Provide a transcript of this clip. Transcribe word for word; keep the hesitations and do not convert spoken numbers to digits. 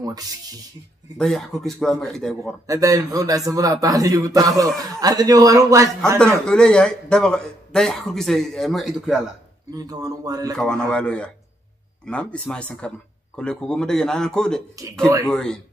Waa ka shakiyey. Dayax korkiis kulaa magaciida ay ku qoran. Hadda muxuu dhahay? Samadaa taaliyo taalo adini waan u waash. Haddana wuxuu leeyahay dabaq dayax korkiisa ay magaciida ku yaallaa. Ninka waan u waalay. Ninka waana waa leeyahay imaam isma haysan karno, kolley kuguma dhegayna anaan kowdhe. Keep going.